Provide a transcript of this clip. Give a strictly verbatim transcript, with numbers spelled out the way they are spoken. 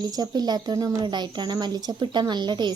മല്ലിച്ചപ്പ് ഇല്ലാത്തതുകൊണ്ട് നമ്മൾ ഇടായിട്ടാണ്. മല്ലിച്ചപ്പ് ഇട്ടാൽ നല്ല ടേസ്റ്റ്.